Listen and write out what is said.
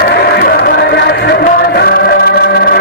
Maharashtra.